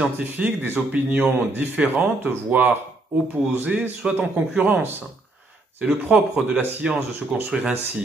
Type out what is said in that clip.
Scientifique, des opinions différentes, voire opposées, soient en concurrence. C'est le propre de la science de se construire ainsi.